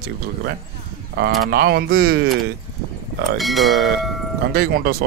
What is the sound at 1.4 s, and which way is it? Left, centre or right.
Speech, right.